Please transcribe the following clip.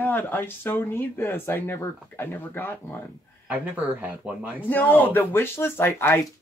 I so need this. I never got one. I've never had one myself. No, the wish list, I